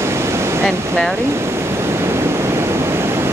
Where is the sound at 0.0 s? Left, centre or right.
Right.